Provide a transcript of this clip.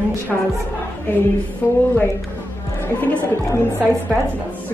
Which has a full, like, I think it's like a queen size bed, so that's